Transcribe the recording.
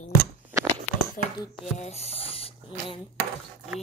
If I do this, and then you